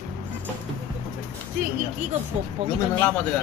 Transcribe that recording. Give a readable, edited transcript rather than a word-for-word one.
这一个有没有能辣吗？这个？